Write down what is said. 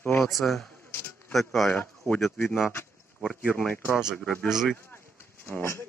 Ситуация такая. Ходят, видно, квартирные кражи, грабежи. Вот.